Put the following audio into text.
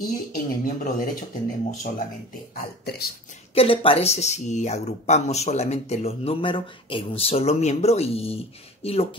Y en el miembro derecho tenemos solamente al 3. ¿Qué le parece si agrupamos solamente los números en un solo miembro y lo que